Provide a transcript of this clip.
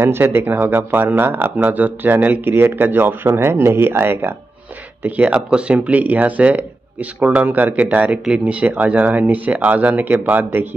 से देखना होगा, वरना अपना जो चैनल क्रिएट का जो ऑप्शन है नहीं आएगा। देखिए आपको सिंपली यहाँ से स्क्रॉल डाउन करके डायरेक्टली नीचे आ जाना है। नीचे आ जाने के बाद देखिए।